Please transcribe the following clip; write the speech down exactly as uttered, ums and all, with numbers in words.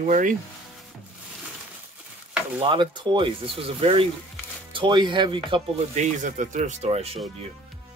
A lot of toys. This was a very toy heavy couple of days at the thrift store I showed you.